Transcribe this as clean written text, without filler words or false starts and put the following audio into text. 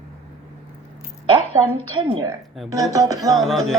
FM tuner. Yani bu şu an radyo.